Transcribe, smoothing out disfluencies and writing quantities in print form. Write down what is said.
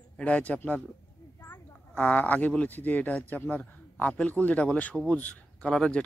এটা হচ্ছে আপনার আগে বলেছি যে এটা হচ্ছে আপনার আপেল কুল যেটা বলে সবুজ কালারের যেটা।